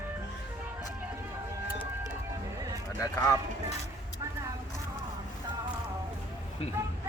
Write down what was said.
นะครับ